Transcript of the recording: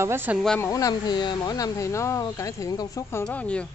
Version qua mỗi năm thì nó cải thiện công suất hơn rất là nhiều.